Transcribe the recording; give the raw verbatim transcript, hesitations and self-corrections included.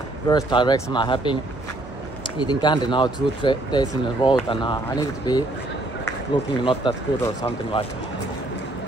Worst direction. I have been eating candy now two three days in a row, and uh, I need to be looking not that good or something like.